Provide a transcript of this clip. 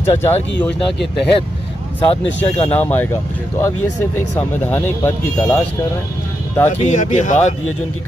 भ्रष्टाचार की योजना के तहत सात निश्चय का नाम आएगा। तो अब ये सिर्फ एक संवैधानिक पद की तलाश कर रहे हैं ताकि इनके बाद ये जो इनकी।